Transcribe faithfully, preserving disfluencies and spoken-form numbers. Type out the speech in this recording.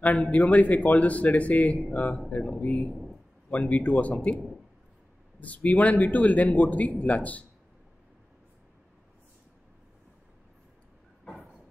And remember, if I call this, let us say, uh, I don't know, V one, V two or something, this V one and V two will then go to the latch.